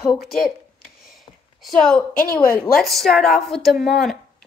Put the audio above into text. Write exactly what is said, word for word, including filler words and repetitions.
Poked it. So anyway, let's start off with the mono.